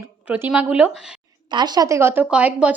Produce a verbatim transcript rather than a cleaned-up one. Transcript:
প্রতিমাগুলো। তার সাথে গত কয়েক বছর।